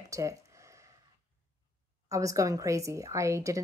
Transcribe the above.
It. I was going crazy. I didn't